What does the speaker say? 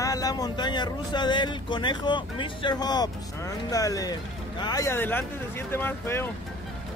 A la montaña rusa del conejo Mr. Hobbs. Ándale. Ay, adelante se siente más feo.